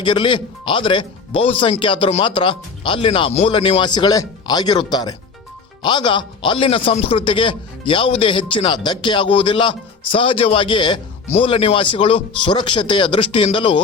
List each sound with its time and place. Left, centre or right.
0.0 s a man's voice: centre